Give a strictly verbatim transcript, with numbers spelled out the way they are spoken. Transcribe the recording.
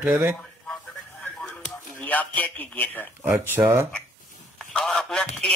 ठहरे। जी आप चेक कीजिए सर। अच्छा। और अपना।